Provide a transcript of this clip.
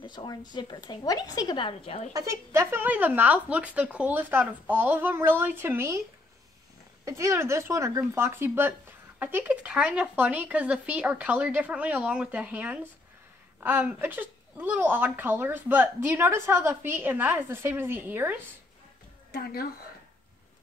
This orange zipper thing. What do you think about it, Jelly? I think definitely the mouth looks the coolest out of all of them, really, to me. It's either this one or Grim Foxy, but I think it's kind of funny because the feet are colored differently along with the hands. It's just little odd colors, but do you notice how the feet in that is the same as the ears? Don't know.